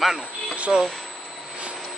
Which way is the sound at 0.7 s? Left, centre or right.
Centre.